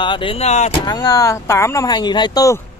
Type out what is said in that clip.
Đến tháng 8 năm 2024.